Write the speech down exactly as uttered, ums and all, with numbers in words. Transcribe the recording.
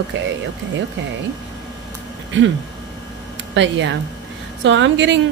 Okay, okay, okay. But yeah, so I'm getting.